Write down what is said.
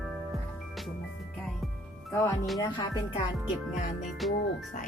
ซูมมาใกล้ๆก็อันนี้นะคะเป็นการเก็บงานในตู้ใส